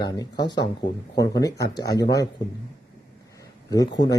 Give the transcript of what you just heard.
ลานี้เขาส่องคุณ คนคนนี้อาจจะอายุน้อยกว่าคุณ หรือคุณอา